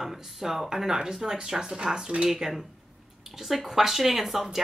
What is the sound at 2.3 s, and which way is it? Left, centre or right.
Speech, centre.